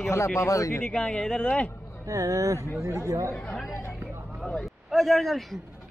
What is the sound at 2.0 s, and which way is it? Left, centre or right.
Speech, right.